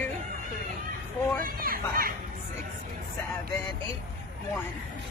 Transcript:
3, 4, 5, 6, 7, 8, 1.